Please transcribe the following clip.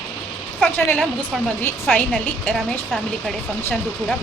Function ಎಲ್ಲ ಮುಗಿಸ್ಕೊಂಡು ಬಂದ್ವಿ. ಫೈನಲಿ ರಮೇಶ್ ಫ್ಯಾಮಿಲಿ ಕಡೆ ಫಂಕ್ಷನ್ದು ಕೂಡ.